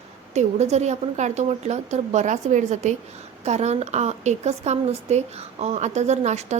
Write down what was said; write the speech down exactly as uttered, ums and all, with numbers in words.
तेवढं जरी आपण काढतो म्हटलं तर बराच वेळ जाते, कारण एकच काम नसते. आता जर नाश्ता.